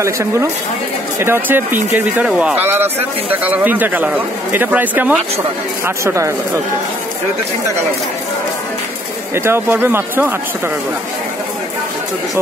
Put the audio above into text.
কালেকশনগুলো। এটা হচ্ছে পিঙ্কের ভিতরে, ওয়াও, কালার আছে, তিনটা কালার হবে। তিনটা কালার হবে। এটা প্রাইস কেমন? 800 টাকা। 800 টাকা করে। ওকে, এটা তিনটা কালার। এটাও পড়বে মাত্র 800 টাকা করে।